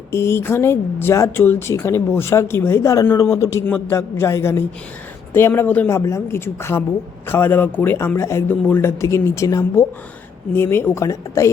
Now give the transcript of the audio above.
এইখানে যা চলছে, এখানে বসা কি ভাই, দাঁড়ানোর মতো ঠিকমতো জায়গা নেই। তাই আমরা প্রথমে ভাবলাম কিছু খাবো, খাওয়া দাওয়া করে আমরা একদম বোল্ডার থেকে নিচে নামবো, নেমে ওখানে তাই।